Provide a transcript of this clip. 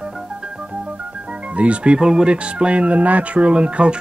These people would explain the natural and cultural